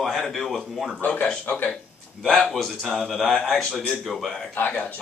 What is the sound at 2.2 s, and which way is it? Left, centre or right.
Speech, centre.